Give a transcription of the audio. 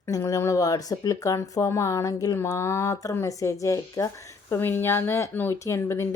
നിങ്ങൾ നമ്മൾ വാട്സപ്പിൽ കൺഫേം ആണെങ്കിൽ മാത്രം മെസ്സേജ് അയക്കുക. ഇപ്പോൾ മിനിഞ്ഞാന്ന് 180-ന്റെ.